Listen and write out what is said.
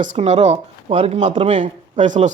చేసుకున్నారో వారికి మాత్రమే పైసలు.